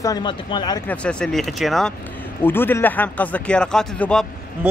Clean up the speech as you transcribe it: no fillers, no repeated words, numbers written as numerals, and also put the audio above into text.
الثاني مالتك مال العرك نفسه اللي حكيناه. ودود اللحم قصدك يرقات الذباب.